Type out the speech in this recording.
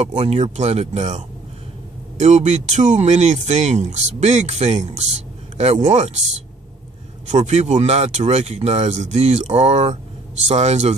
Up on your planet now. It will be too many things, big things, at once, for people not to recognize that these are signs of